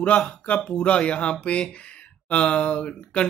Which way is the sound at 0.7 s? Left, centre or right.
Left.